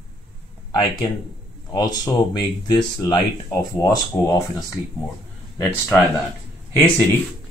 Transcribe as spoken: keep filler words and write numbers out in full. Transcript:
I can also make this light of Voss go off in a sleep mode. Let's try that. Hey Siri.